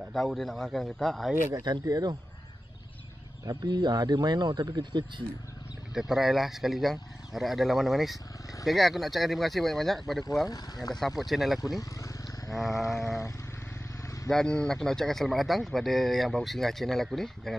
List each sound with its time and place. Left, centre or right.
0.1 s a man's voice: centre
1.5 s speech: right
1.9 s speech: right
3.4 s speech: right
5.9 s a man's voice: centre
10.5 s speech: left
11.0 s a man's voice: centre
14.0 s vehicle: left
14.3 s a man's voice: centre